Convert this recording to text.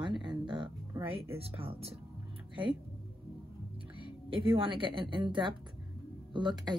And the right is pile 2. Okay? If you want to get an in-depth look at